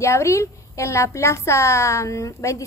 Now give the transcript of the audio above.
De abril en la Plaza 25.